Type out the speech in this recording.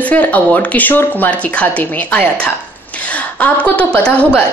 Filmfare award Kishore Kumar के खाते में आया था। आपको तो पता होगा।